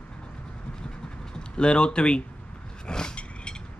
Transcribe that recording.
Little 3.